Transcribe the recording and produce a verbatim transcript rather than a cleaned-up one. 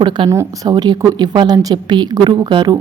పుడకను శౌర్యకు ఇవ్వాలని చెప్పి గురువు గారు.